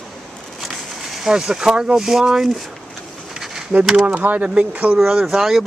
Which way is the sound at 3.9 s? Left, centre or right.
Right.